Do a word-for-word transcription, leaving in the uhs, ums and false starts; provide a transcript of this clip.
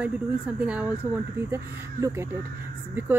Might be doing something, I also want to be there. Look at it, because.